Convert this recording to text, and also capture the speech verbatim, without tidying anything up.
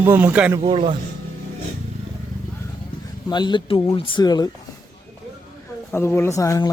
നമുക്ക് അനുഭവമുള്ളതാണ്. നല്ല ടൂൾസുകൾ, അതുപോലുള്ള സാധനങ്ങൾ.